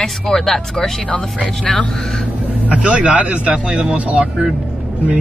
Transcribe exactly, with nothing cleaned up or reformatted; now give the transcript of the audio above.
I scored that score sheet on the fridge now. I feel like that is definitely the most awkward mini.